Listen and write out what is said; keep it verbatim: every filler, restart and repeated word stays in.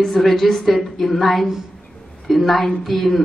Is registered in nine, in nineteen.